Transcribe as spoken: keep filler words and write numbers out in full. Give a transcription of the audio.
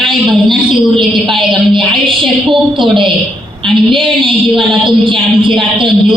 काय भजनाशी उरले ते पायगा. म्हणजे आयुष्य खूप थोडं आहे आणि वेळ नाही जीवाला. तुमची आमची रात्रंदिवस.